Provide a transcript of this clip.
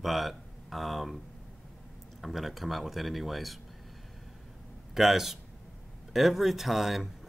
But I'm going to come out with it anyways. Guys, every time